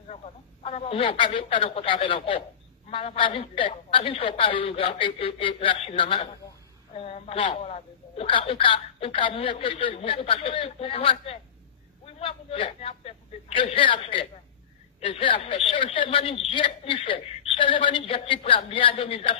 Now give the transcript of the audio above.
Non, pa nan kont avè l ankò. Pa vin fè w pale Racine nan mal. Non. Ou ka monte Facebook ou paske tout moun wè. E zen ap fè. E zen ap fè. Chèlbè Maniget li fè. Chèlbè Maniget ki pran byen a Denise la.